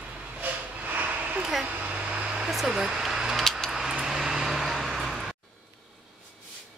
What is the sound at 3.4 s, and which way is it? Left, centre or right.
Keys jangling, centre.